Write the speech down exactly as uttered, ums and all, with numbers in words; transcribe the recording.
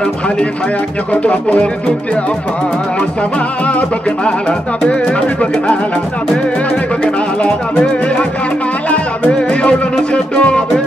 Xalifa yak ña ko topp. Mustafa bëgg naa la, Nabi bëgg naa la, Nabi bëgg naa la, yaakaar naa la, yow la nu seddoo.